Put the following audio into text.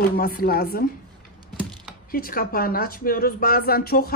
Olması lazım. Hiç kapağını açmıyoruz. Bazen çok